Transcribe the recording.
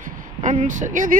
And yeah, the